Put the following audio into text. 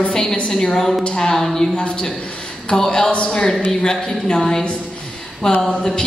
Famous in your own town, you have to go elsewhere to be recognized. Well, the